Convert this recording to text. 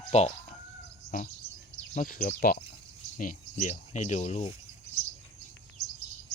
เปาะ เนาะ มะเขือเปาะ นี่เดี๋ยวให้ดูลูก